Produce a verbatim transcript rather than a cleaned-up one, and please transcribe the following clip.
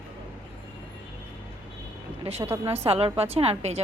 এটার সাথে আপনার সালোয়ার পাচ্ছেন আর পেয়ে।